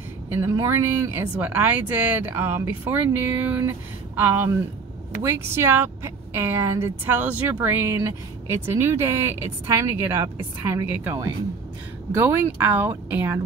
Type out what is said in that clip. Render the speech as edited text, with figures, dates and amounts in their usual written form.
In the morning is what I did before noon. Wakes you up and it tells your brain it's a new day, it's time to get up, it's time to get going. Going out and